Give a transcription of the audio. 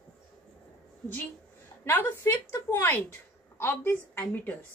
G. Now the fifth point of these ammeters.